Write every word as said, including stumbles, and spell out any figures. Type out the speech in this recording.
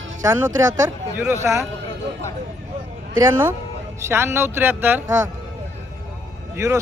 शहाण्णव त्र्याहत्तर. झिरो सहा. त्र्याण्णव. शहाण्णव त्र्याहत्तर. हा. झिरो.